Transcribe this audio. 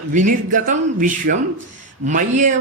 వినిర్గతం విశ్వం మయ్యేవ.